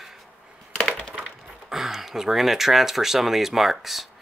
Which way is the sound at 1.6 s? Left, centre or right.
Centre.